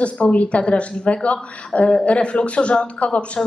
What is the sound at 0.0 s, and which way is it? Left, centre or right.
A woman's voice, left.